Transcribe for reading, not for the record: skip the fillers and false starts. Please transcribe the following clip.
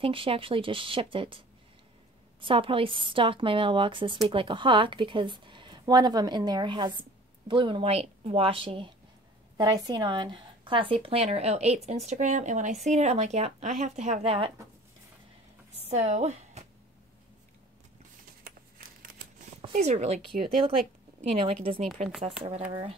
Think she actually just shipped it. So I'll probably stock my mailbox this week like a hawk because one of them in there has blue and white washi that I seen on Classy Planner 08's Instagram. And when I seen it, I'm like, yeah, I have to have that. So these are really cute. They look like, you know, like a Disney princess or whatever.